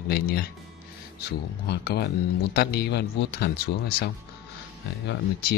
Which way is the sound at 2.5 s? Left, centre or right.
Left.